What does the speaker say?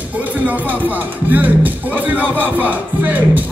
Ó ti lọ fàfà, yé, ó ti lọ fàfà. Say.